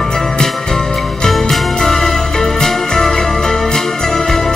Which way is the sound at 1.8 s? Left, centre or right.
Centre.